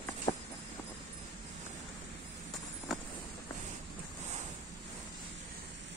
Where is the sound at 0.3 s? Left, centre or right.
Centre.